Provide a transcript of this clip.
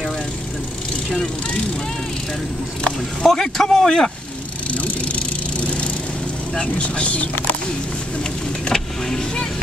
Whereas the general view was that it was better to be slow and Okay, come over here. No data to support it. That was, I think, for me, the most interesting finding.